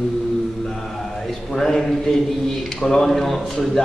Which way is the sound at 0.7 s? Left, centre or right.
Centre.